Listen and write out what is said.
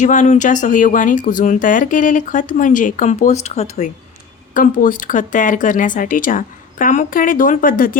जीवाणूंच्या सहयोगाने कुजवून तयार केलेले खत म्हणजे कंपोस्ट खत होय. कंपोस्ट खत तयार करण्यासाठीच्या प्रामुख्याने दोन पद्धती.